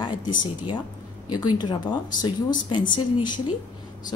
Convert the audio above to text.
At this area you're going to rub off. So use pencil initially. So